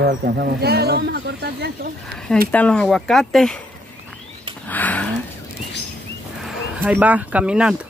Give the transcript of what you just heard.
Ya lo vamos a cortar ya esto. Ahí están los aguacates. Ahí va caminando.